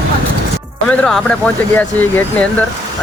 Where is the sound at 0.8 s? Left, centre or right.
Centre.